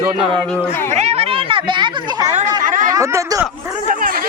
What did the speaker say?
వద్దు వద్దు.